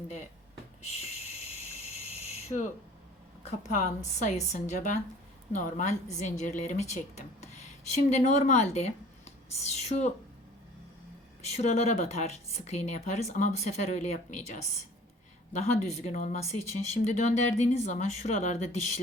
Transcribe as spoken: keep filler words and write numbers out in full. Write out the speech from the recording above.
Şimdi şu kapağın sayısınca ben normal zincirlerimi çektim. Şimdi normalde şu şuralara batar sık iğne yaparız ama bu sefer öyle yapmayacağız. Daha düzgün olması için şimdi döndürdüğünüz zaman şuralarda dişler.